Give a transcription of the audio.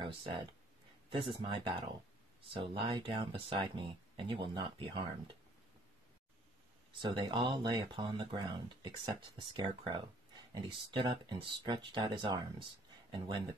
Said, "This is my battle, so lie down beside me and you will not be harmed." So they all lay upon the ground except the Scarecrow, and he stood up and stretched out his arms, and when the